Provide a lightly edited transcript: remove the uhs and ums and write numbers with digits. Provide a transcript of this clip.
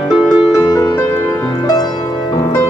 (no speech)